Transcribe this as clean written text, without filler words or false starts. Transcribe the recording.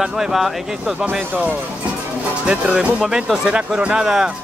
Nueva en estos momentos. Dentro de un momento será coronada.